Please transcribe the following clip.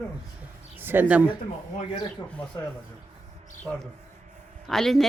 Sen de Getirme, ona gerek yok, masaya alacağım. Pardon. Ali ne?